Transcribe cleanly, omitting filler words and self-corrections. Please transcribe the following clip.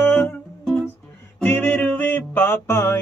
Tibirubi, papá.